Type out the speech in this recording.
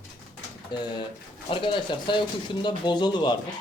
Arkadaşlar saya kuşunda bozalı vardır.